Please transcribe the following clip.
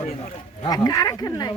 আরেকখান নাই।